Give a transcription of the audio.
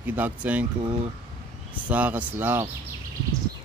Գիտակցենք ու սաղս լավ։